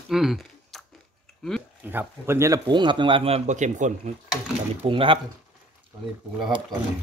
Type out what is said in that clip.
ครับ เพิ่นเนี่ยละปรุงครับ จังว่ามันบ่เข้มข้น ตอนนี้ปรุงแล้วครับ ตอนนี้ปรุงแล้วครับ ตอนนี้